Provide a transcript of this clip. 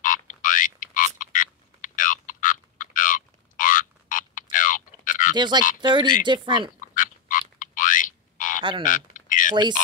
There's like 30 different, I don't know, places.